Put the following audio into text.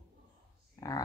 All right.